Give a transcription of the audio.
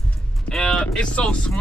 And it's so small.